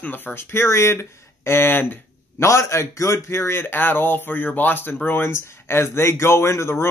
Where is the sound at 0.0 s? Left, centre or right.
Left.